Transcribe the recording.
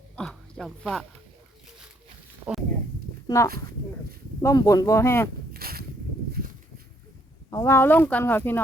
อ๋อจำฟ้า โอ้ เนาะ ล่มบนบ่แห้ง เอาวาวลงกันค่ะพี่น้อง